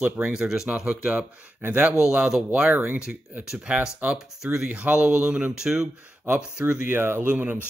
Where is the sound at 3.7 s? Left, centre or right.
Right.